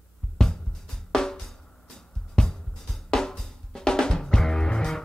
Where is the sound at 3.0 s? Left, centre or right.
Centre.